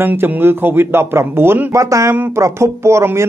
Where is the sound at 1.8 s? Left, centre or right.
Right.